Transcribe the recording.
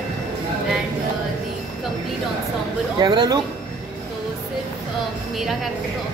And the complete ensemble. Camera look. तो सिर्फ मेरा कैरेक्टर तो।